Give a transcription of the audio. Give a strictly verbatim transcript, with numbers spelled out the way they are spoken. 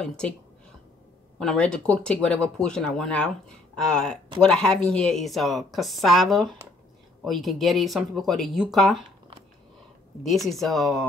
And take, when I'm ready to cook, take whatever portion I want out. Uh, what I have in here is a uh, cassava, or you can get it, some people call it yuca. This is a uh,